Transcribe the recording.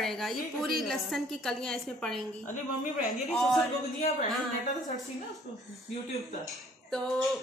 पड़ेगा। ये पूरी लहसुन की कलियां इसमें पड़ेंगी। अरे मम्मी बनाएंगी ससुर को दिया नेटा तो सटसी ना उसको यूट्यूब पर। तो।